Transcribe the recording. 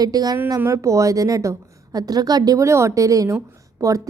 കാരണം നമ്മൾ പോയത് തന്നെ കേട്ടോ. അത്രയ്ക്ക് അടിപൊളി ഹോട്ടലായിരുന്നു. പുറത്ത്.